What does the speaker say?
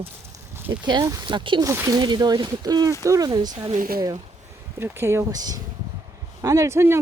이렇게 막힌 그 비늘이도 이렇게 뚫으면서 하면 돼요. 이렇게 요것이 마늘 전용.